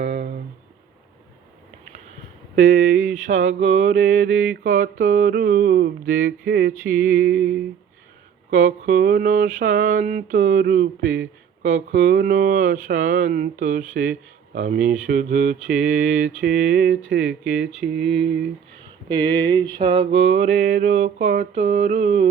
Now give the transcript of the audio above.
এই সাগরেরই কত রূপ দেখেছি, কখনো শান্ত রূপে কখনো অশান্ত সে, আমি শুধু চেয়ে চেয়ে থেকেছি। এই সাগরেরও কত রূপ।